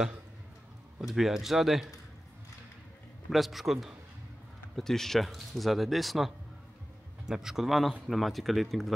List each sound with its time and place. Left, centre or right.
1.0 s speech: centre
3.3 s speech: centre